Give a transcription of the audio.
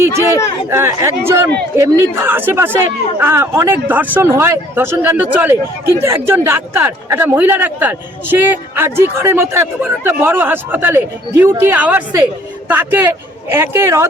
যে একজন এমনি তো আশেপাশে অনেক ধর্ষণ হয়, ধর্ষণকাণ্ড চলে, কিন্তু একজন ডাক্তার, একটা মহিলা ডাক্তার, সে আরজি করের মতো এত বড় একটা বড় হাসপাতালে ডিউটি আওয়ার্সে তাকে একের।